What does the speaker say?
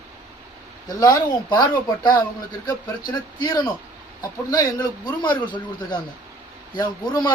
எல்லாரும் உன் பார்வைப்பட்டா அவங்களுக்கு இருக்க பிரச்சனை தீரணும் அப்படின்னு தான் எங்களுக்கு குருமார்கள் சொல்லி கொடுத்துருக்காங்க. என் குருமார்.